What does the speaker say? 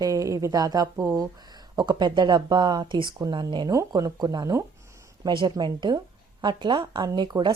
ఇవి దాదాపు ఒక పెద్ద డబ్బా తీసుకున్నాను నేను, కొనుక్కున్నాను మెజర్మెంట్. అట్లా అన్నీ కూడా.